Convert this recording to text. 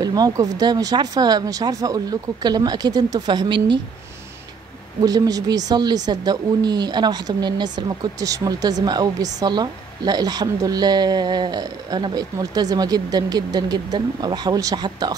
الموقف ده مش عارفه أقول لكم الكلام، أكيد انتوا فاهميني. واللي مش بيصلي صدقوني، أنا واحدة من الناس اللي ما كنتش ملتزمة قوي بالصلاة، لا الحمد لله أنا بقيت ملتزمة جدا جدا جدا، ما بحاولش حتى.